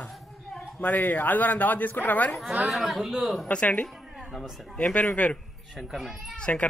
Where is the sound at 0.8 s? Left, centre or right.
Left.